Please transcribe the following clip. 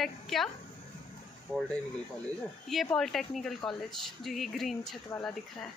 क्या? Polytechnical college. ये polytechnical college जो ये ग्रीन छत वाला दिख रहा है।